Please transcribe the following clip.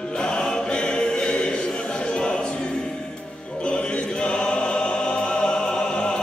La paix et la joie tu connaîtras.